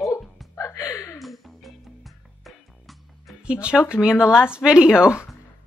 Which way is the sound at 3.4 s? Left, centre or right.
Right.